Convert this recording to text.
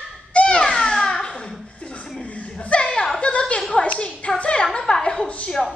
鼎啦。这是啥物物件？这哦叫做金葵神，读册人咧拜的佛像。